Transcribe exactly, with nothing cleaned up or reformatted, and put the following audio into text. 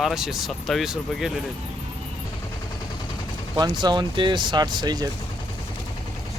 बाराशे सत्तावीस रुपये गेलेले आहेत. पंचावन्न ते साठ साईज आहेत.